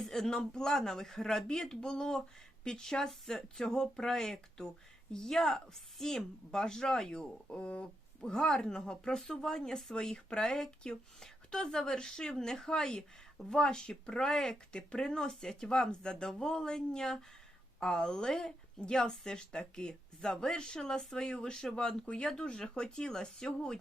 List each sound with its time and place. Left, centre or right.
0.0 s speech: centre
7.5 s speech: left
8.2 s speech: centre